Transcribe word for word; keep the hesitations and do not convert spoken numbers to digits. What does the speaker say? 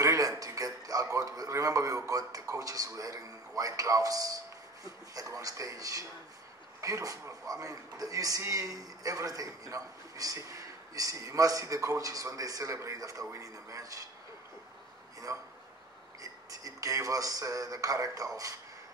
Brilliant. You get, I got, remember we got the coaches wearing white gloves at one stage. Beautiful. I mean, you see everything, you know. You see, you see, you must see the coaches when they celebrate after winning the match. You know, it, it gave us uh, the character of.